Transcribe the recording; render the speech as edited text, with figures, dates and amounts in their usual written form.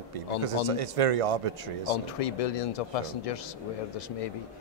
Be, because it's very arbitrary, isn't it? On 3 billions of passengers, where there's maybe.